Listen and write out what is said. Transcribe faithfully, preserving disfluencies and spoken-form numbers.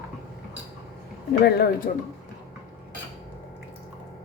പിന്നെ വെള്ളം ഒഴിച്ചു കൊടുക്കും.